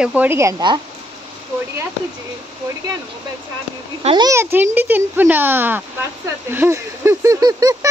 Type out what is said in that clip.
ಪೋಡಿಗೆ ಅಂಡ ಅಲ್ಲಯ್ಯ ತಿಂಡಿ ತಿನ್ಪುನಾ.